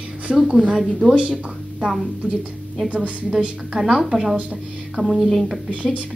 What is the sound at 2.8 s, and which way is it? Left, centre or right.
Speech, right.